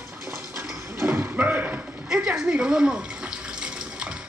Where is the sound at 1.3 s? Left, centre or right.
Right.